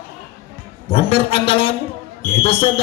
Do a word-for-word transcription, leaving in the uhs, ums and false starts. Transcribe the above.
Bomber andalan yaitu Saudara.